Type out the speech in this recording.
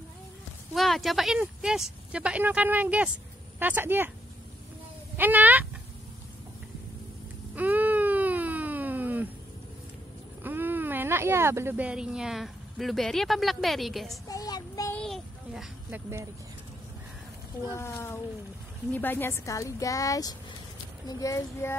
Wah, cobain guys. Cobain makan guys. Rasa dia. Enak. Enak ya blueberry-nya. Blueberry apa blackberry guys? Blackberry. Ya, blackberry. Wow, ini banyak sekali guys. Ini guys ya.